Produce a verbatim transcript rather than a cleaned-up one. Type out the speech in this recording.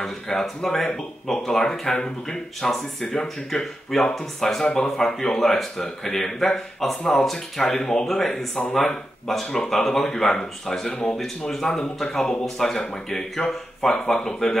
Öğrencilik hayatımda ve bu noktalarda kendimi bugün şanslı hissediyorum. Çünkü bu yaptığım stajlar bana farklı yollar açtı kariyerimde. Aslında alacak hikayelerim oldu ve insanlar başka noktalarda bana güvendi bu stajlarım olduğu için. O yüzden de mutlaka bol bol staj yapmak gerekiyor. Farklı farklı noktaları.